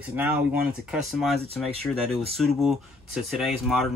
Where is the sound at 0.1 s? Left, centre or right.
Centre.